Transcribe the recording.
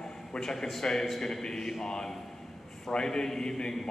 which I can say is going to be on Friday evening,